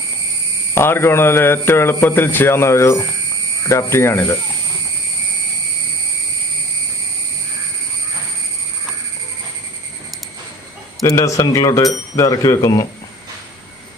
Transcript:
ആർക്ക് വേണമെങ്കിലും ഏറ്റവും എളുപ്പത്തിൽ ചെയ്യാവുന്ന ഒരു ഗ്രാഫ്റ്റിംഗാണിത്. ഇതിന്റെ സെൻറ്ററിലോട്ട് ഇത് ഇറക്കി വെക്കുന്നു.